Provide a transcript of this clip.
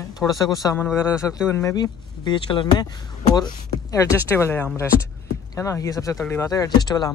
थोड़ा सा कुछ सामान वगैरह रख सकते हो इनमें भी, बेज कलर में, और एडजस्टेबल है आर्मरेस्ट, है ना, ये सबसे तगड़ी बात है, एडजस्टेबल।